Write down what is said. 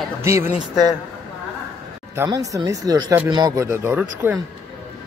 Divni ste. Taman sam mislio šta bi mogao da doručkujem.